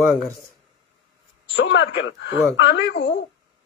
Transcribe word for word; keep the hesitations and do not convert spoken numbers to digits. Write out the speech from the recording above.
Waan garta. Soo maad garan? Waan. Anigu.